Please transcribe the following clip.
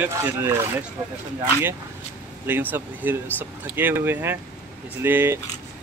फिर next location जाएंगे। लेकिन सब थके हुए हैं, इसलिए।